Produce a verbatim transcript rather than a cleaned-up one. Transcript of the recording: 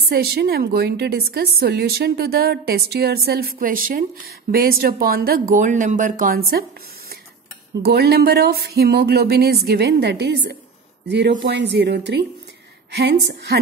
Session I am going to discuss solution to the test yourself question based upon the gold number concept. Gold number of hemoglobin is given, that is zero point zero three. Hence,